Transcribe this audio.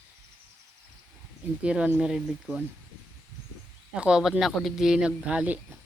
Entero an miridbid kuan. Ako, awat na ako digdi naghali.